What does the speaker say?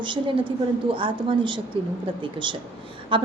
કૌશલ્ય નથી, પરંતુ આત્માની શક્તિનું પ્રતીક છે. આ.